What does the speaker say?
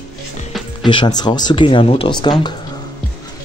Hier scheint es rauszugehen, ja, Notausgang.